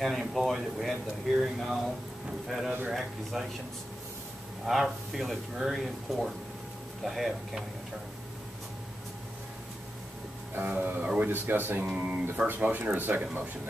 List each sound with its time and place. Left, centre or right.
0.0 s speech: centre
4.6 s speech: centre
10.8 s speech: right
11.8 s speech: centre